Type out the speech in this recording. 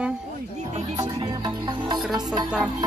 Красота.